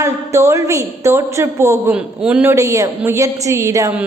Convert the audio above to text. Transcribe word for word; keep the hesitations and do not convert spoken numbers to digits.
தோல்வி தோற்று போகும் உன்னுடைய முயற்சியிடம்.